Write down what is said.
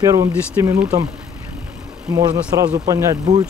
Первым 10 минутам можно сразу понять, будет